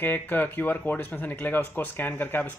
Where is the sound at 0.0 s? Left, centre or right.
Left.